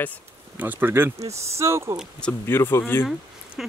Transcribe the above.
That's pretty good. It's so cool. It's a beautiful view.